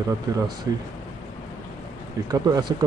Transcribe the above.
83। इसका तो ऐसे।